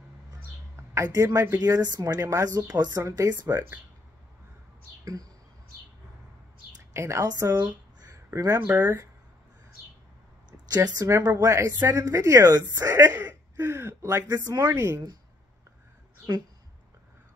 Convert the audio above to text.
I did my video this morning. I might as well post it on Facebook. And also, remember, just remember what I said in the videos. Like this morning.